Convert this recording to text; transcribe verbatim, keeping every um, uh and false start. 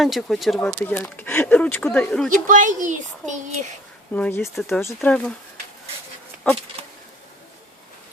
Анчик хоче рвати ядки. Ручку дай, ручку. І поїсти їх. Ну, їсти теж треба. Оп.